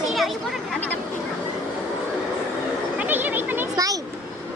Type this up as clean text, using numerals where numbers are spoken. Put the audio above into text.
Smile.